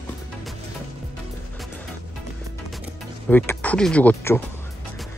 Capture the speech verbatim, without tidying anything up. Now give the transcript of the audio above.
왜 이렇게 풀이 죽었죠?